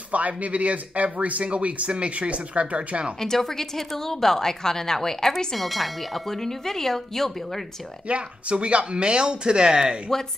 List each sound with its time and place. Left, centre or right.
0.1 s speech: right
3.2 s a woman's voice: centre
5.5 s a woman's voice: centre
8.1 s speech: right
10.1 s speech: centre